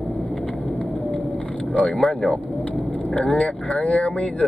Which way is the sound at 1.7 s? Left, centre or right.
Left.